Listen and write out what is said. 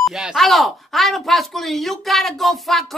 Yes. Hello, I'm Pasqualino. You gotta go fuck.